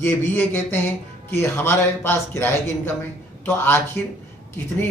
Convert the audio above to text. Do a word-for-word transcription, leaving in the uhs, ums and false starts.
ये भी ये कहते हैं कि हमारे पास किराए की इनकम है, तो आखिर कितनी।